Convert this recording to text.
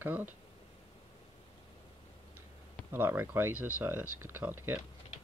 Card. I like Rayquaza, so that's a good card to get.